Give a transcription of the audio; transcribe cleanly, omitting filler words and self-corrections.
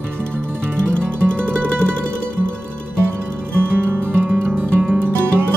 (no speech)